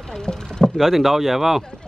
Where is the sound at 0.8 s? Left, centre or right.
Centre.